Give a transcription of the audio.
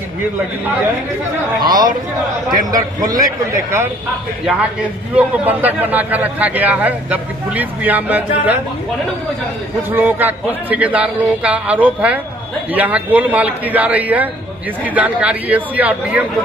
भीड़ लगी हुई है और टेंडर खोलने को लेकर यहाँ के एसडीओ को बंधक बनाकर रखा गया है, जबकि पुलिस भी यहाँ मौजूद है। कुछ लोगों का, कुछ ठेकेदार लोगों का आरोप है कि यहाँ गोलमाल की जा रही है, जिसकी जानकारी एसी और डीएम को।